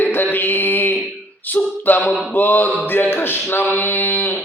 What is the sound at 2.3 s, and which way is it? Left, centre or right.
Mantra, left.